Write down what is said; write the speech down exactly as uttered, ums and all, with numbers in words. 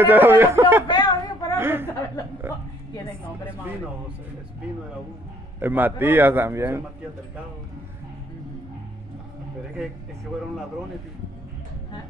Yo feo, digo, pero no sabe los nombres. Tienen nombre, Espino, José Espino era uno. El Matías también. José Matías Delgado. Pero es que, es que fueron ladrones, tío.